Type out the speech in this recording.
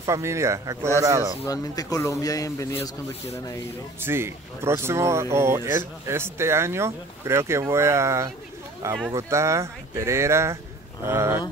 Familia a Colorado. Gracias, igualmente Colombia, bienvenidos cuando quieran a ir. Sí, próximo o este año creo que voy a Bogotá, Pereira, a